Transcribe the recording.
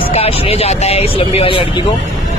इसका श्रेय जाता है इस लंबी वाली लड़की को।